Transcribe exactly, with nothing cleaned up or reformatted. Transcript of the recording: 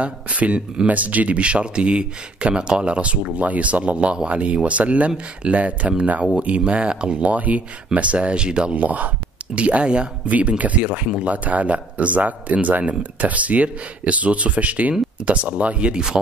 في المسجد بشرطه كما قال رسول الله صلى الله عليه وسلم لا تمنعوا إماء الله مساجد الله. Die Ayah, wie Ibn Kathir rahimullah ta'ala sagt in seinem Tafsir, ist so zu verstehen, dass Allah hier die Frauen